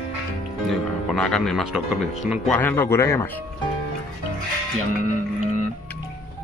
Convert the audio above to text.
Ini ponakan nih Mas Dokter nih. Seneng kuahnya atau gorengnya, Mas? Yang.